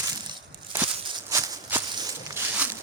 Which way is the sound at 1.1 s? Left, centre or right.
Centre.